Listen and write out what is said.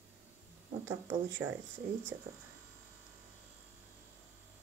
Вот так получается. Видите как?